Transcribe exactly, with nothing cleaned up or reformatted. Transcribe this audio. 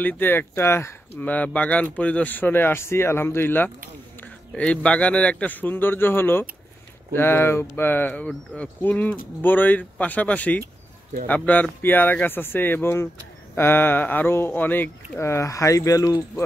তে একটা বাগান পরিদর্শনে আসছি, আলহামদুলিল্লাহ। এই বাগানের একটা সৌন্দর্য হলো কুল বড়ইর পাশাপাশি আপনার পেয়ারা গাছ আছে এবং আরো অনেক হাই ভ্যালু।